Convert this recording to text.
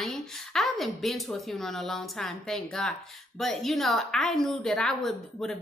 I haven't been to a funeral in a long time, thank God. But, you know, I knew that I would have